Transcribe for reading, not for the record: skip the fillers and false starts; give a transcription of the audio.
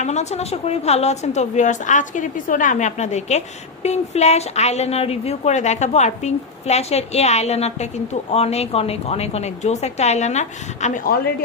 কেমন আছেন? আশা করি ভালো আছেন। তো ভিউয়ার্স, আজকের এপিসোডে আমি আপনাদেরকে pink flash eyeliner review করে দেখাবো। আর পিঙ্ক ফ্ল্যাশের এই আইলাইনারটা কিন্তু অনেক অনেক অনেক অনেক জোস একটা আইলাইনার। আমি অলরেডি